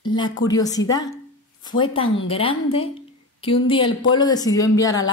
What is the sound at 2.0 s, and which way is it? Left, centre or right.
Speech, left.